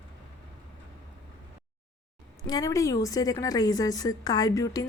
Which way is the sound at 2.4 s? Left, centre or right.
Centre.